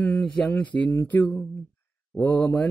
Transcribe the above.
相信主，我们。